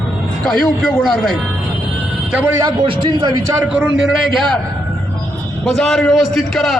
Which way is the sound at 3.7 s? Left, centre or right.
Centre.